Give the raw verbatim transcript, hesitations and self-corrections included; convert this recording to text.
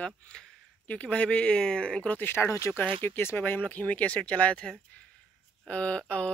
क्योंकि भाई अभी ग्रोथ स्टार्ट हो चुका है, क्योंकि इसमें भाई हम लोग ह्यूमिक एसिड चलाए थे और।